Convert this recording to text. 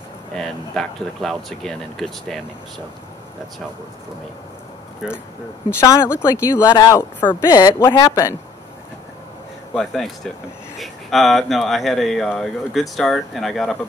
and back to the clouds again in good standing. So that's how it worked for me. Good. And Sean, it looked like you let out for a bit. What happened? Well, thanks, Tiffany. No, I had a good start, and I got up.